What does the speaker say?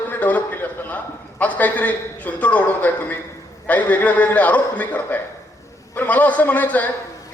Develop केली असताना आज काहीतरी शिंतोड उडवताय तुम्ही, काही वेगळे वेगळे आरोप तुम्ही करताय. पण मला असं म्हणायचं आहे.